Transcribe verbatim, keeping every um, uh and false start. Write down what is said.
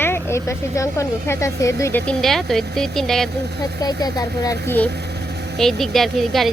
এই পাশে জঙ্কন ক্ষেত আছে দুইটা তিনটা, তো এই দুই তিনটা ক্ষেত কাইটা তারপর আর কি এই দিক দিয়ে আর কি গাড়ি।